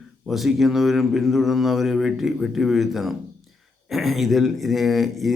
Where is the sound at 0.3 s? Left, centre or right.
Centre.